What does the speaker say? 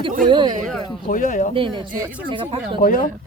이게 보여요. 보여요? 네네, 제가 봤거든요. 보여?